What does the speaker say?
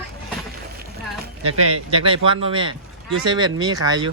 อยากได้พรบ่แม่ อยู่เซเว่นมีขายอยู่